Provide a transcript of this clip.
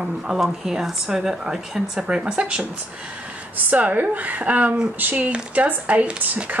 along here so that I can separate my sections. So she does 8